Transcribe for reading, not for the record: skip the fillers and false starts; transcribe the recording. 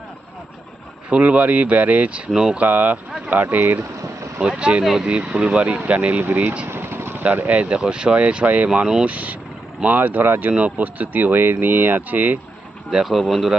Phulbari barrage নৌকা ঘাটের হচ্ছে নদী, ফুলবাড়ি ক্যানেল ব্রিজ। তার এই দেখো শয়ে শয়ে মানুষ মাছ ধরার জন্য প্রস্তুতি হয়ে নিয়ে আছে। দেখো বন্ধুরা।